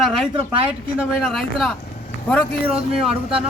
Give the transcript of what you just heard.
రైతులు ప్రాజెక్టు కింద పోయిన రైతుల కొరకు ఈరోజు మేము అడుగుతున్నాం.